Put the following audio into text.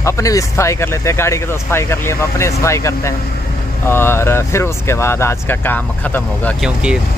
अपनी भी सफाई कर लेते हैं, गाड़ी की तो सफाई कर ली, अब अपनी सफाई करते हैं और फिर उसके बाद आज का काम ख़त्म होगा, क्योंकि।